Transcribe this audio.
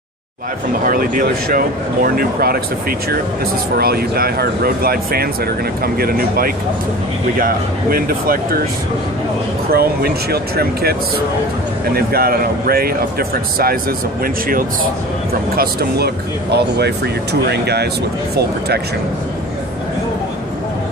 Live from the Harley Dealer Show, more new products to feature. This is for all you die-hard Road Glide fans that are going to come get a new bike. We got wind deflectors, chrome windshield trim kits, and they've got an array of different sizes of windshields from custom look all the way for your touring guys with full protection.